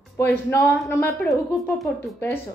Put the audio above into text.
Pues no, no me preocupo por tu peso.